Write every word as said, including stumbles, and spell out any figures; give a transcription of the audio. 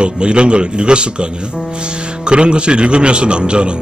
뭐 이런 걸 읽었을 거 아니에요. 그런 것을 읽으면서 남자는.